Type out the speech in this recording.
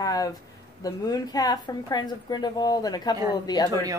Have the Mooncalf from Crimes of Grindelwald and a couple of the other...